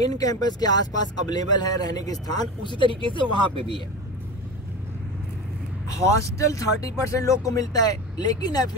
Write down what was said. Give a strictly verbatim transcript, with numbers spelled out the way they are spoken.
Main campus के आसपास available है रहने के स्थान, उसी तरीके से वहाँ पे भी है। Hostel thirty percent लोग को मिलता है, लेकिन।